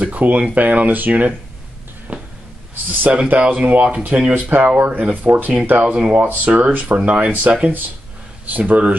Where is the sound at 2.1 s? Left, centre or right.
Right.